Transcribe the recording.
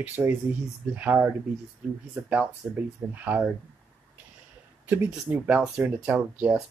Swayze, he's been hired to be this new, he's a bouncer, but he's been hired to be this new bouncer in the town of Jasper.